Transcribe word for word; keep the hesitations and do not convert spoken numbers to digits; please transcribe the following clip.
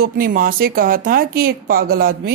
अपनी माँ से कहा था कि एक पागल आदमी।